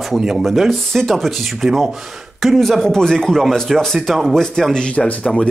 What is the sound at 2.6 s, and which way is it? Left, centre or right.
A man's voice, centre.